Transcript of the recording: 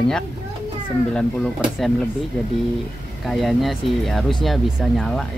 Banyak, 90% lebih, jadi kayaknya sih harusnya bisa nyala.